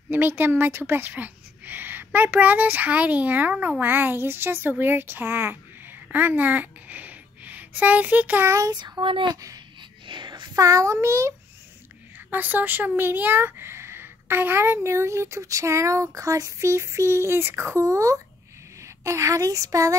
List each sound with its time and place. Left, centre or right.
0.1 s speech: right
8.5 s a child's voice: right
8.7 s a sound: right
10.5 s a child's voice: right
12.3 s speech: right